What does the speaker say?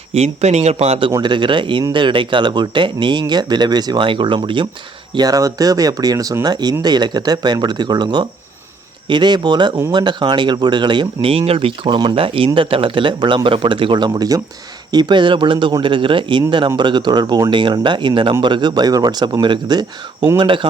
இப்போ நீங்கள் பார்த்து கொண்டிருக்கிற இந்த இடைக்கால வீட்டை நீங்கள் விலை பேசி வாங்கிக்கொள்ள முடியும். யாராவது தேவை அப்படின்னு சொன்னால் இந்த இலக்கத்தை பயன்படுத்தி கொள்ளுங்க. இதே போல் உங்களோட காணிகள் வீடுகளையும் நீங்கள் விற்கணுமெண்டா இந்த தளத்தில் விளம்பரப்படுத்தி கொள்ள முடியும். இப்போ இதில் விழுந்து கொண்டிருக்கிற இந்த நம்பருக்கு தொடர்பு கொண்டீங்கன்னா இந்த நம்பருக்கு வைபர் வாட்ஸ்அப்பும் இருக்குது. உங்களோட.